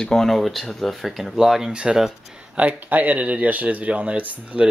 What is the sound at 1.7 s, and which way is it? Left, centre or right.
Speech, centre.